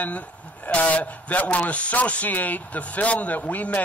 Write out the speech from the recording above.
That will associate the film that we make.